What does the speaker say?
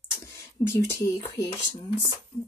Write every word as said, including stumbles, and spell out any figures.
Beauty Creations.